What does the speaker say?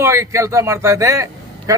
ಕೆಲಸ ಮಾಡ್ತಾ ಇದೆ.